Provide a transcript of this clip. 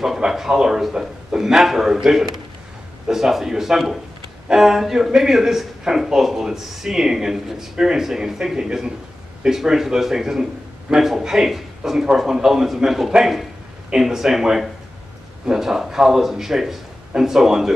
Talked about color as the matter of vision, the stuff that you assemble. And maybe it is kind of plausible that seeing and experiencing and thinking isn't, the experience of those things isn't mental paint, doesn't correspond to elements of mental paint in the same way that colors and shapes and so on do.